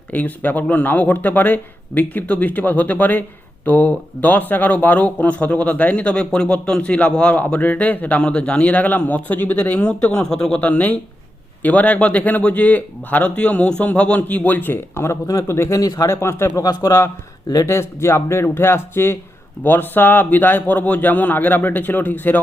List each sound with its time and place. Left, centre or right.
0.1 s speech: left
10.6 s speech: left